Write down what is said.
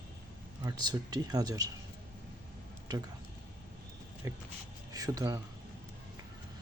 68,000 টাকা। সুতরাং।